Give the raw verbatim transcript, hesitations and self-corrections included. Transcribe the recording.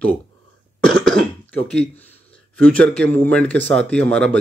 तो क्योंकि फ्यूचर के मूवमेंट के साथ ही हमारा।